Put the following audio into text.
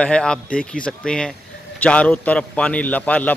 है, आप देख ही सकते हैं चारों तरफ पानी लपालप।